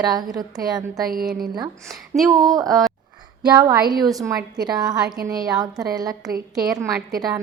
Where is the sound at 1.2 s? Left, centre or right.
Centre.